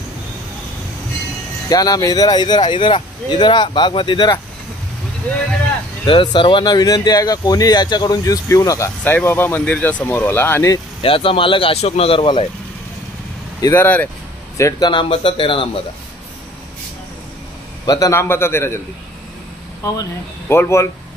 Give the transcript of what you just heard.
क्या नाम है? इधर आ, इधर आ, इधर आ, इधर आ, भाग मत, इधर आ. तर सर्वांना विनंती आहे का कोणी याच्याकडून ज्यूस पिऊ नका, साईबाबा मंदिरच्या समोरवाला. आणि याचा मालक अशोक नगरवाला आहे. इधर आ रे. सेठ का नाम बता, तेरा नाम बता, बता, नाम बता तेरा जल्दी. पवन है. बोल बोल.